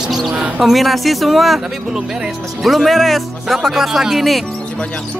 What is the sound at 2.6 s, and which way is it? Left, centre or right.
Speech, centre.